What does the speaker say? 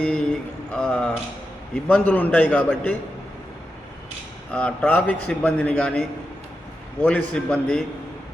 ఇబ్బందులు ఉంటాయి కాబట్టి ట్రాఫిక్ సిబ్బందిని కానీ పోలీస్ సిబ్బంది.